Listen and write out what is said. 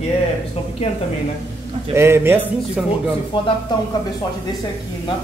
É pistão pequeno também, né? É 65, se eu não me engano. Se for adaptar um cabeçote desse aqui na